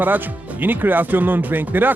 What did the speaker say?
Saraç yeni kreasyonunun renkleri.